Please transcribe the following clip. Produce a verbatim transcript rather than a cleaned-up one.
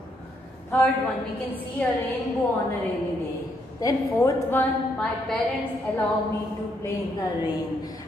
Third one, we can see a rainbow on a rainy day. Then fourth one, my parents allow me to play in the rain.